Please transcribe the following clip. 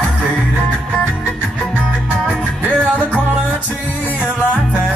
Yeah, the quality of life.